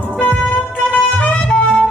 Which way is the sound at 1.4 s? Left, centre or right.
Centre.